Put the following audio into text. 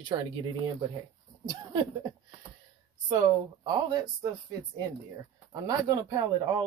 Trying to get it in, but hey. So all that stuff fits in there. I'm not going to pallet all